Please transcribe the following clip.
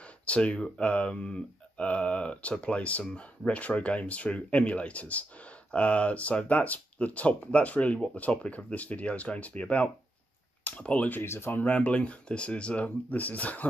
to play some retro games through emulators. So that's really what the topic of this video is going to be about. Apologies if I'm rambling. This is